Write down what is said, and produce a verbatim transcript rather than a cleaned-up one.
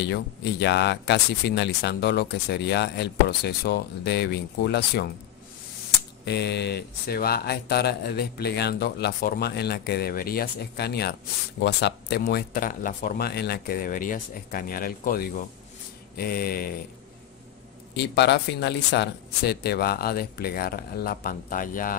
Y ya casi finalizando lo que sería el proceso de vinculación, eh, se va a estar desplegando la forma en la que deberías escanear. WhatsApp te muestra la forma en la que deberías escanear el código. Eh, y para finalizar se te va a desplegar la pantalla.